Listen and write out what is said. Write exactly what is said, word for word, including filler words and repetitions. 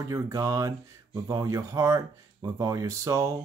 Your God with all your heart, with all your soul,